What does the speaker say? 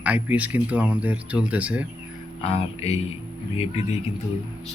IPS কিন্তু আমাদের চলতেছে, আর এই ভিএফডি দিয়ে কিন্তু।